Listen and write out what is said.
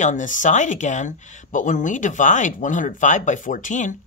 On this side again, but when we divide 105 by 14,